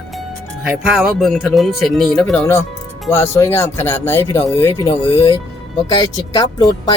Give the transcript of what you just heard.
ໃຫ້ພາມາເບິ່ງถนนเส้นนี้เนาะพี่น้องเนาะ ว่าสวยงามขนาดไหนพี่น้องเอ๋ย พี่น้องเอ๋ย ບ່າວໄກ່ຊິກັບລົດໄປ